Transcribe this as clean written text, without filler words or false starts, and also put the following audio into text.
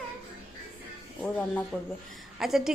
ও রান্না করবে। আচ্ছা ঠিক।